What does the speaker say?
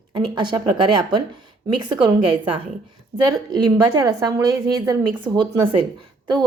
आणि अशा प्रकारे आपण मिक्स करून घ्यायचं आहे. जर लिंबाच्या रसामुळे हे जर मिक्स होत नसेल तर.